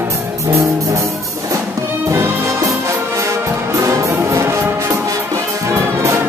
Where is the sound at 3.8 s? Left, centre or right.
Right.